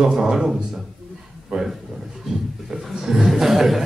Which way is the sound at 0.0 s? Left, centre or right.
Centre.